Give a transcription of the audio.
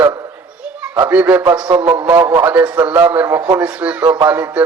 হাবিবে পাক সাল্লাল্লাহু আলাইহি সাল্লামের মুখনিসৃত বাণীতে।